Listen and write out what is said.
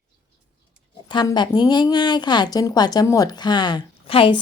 ทำแบบนี้ง่ายๆค่ะ จนกว่าจะหมดค่ะ ไข่